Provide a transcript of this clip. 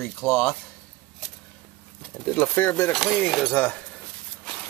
Cloth and did a fair bit of cleaning. There's a